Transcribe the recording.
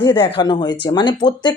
দেখানো হয়েছে, মানে প্রত্যেক।